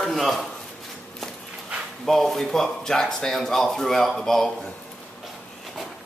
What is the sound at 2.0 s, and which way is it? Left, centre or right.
Speech, centre.